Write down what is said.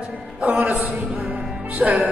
I wanna see my sad.